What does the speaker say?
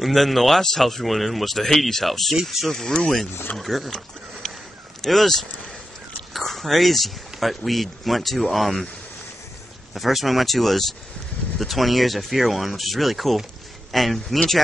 And then the last house we went in was the Hades house. Gates of Ruin, girl. It was crazy. But we went to, the first one we went to was the 20 Years of Fear one, which is really cool. And me and Travis